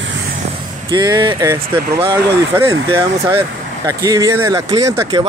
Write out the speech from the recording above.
Que probar algo diferente. Vamos a ver, aquí viene la clienta que va.